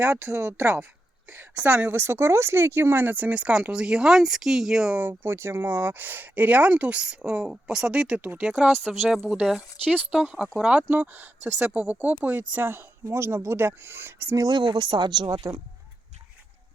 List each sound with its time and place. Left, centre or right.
0.0 s speech: right
1.5 s speech: right
4.9 s speech: right
14.3 s speech: right